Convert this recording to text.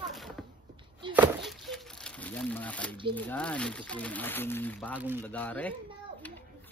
Ayan mga kaibigan, ito po yung ating bagong lagare.